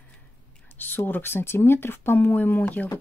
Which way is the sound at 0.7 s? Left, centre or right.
Left.